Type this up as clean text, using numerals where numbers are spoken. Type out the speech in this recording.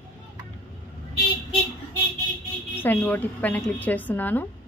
Send OTP పైన click చేస్తున్నాను.